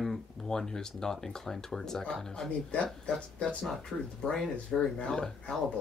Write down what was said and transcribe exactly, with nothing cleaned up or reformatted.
One who's not inclined towards that kind of. I, I mean, that that's that's not true. The brain is very mal- Yeah. malleable.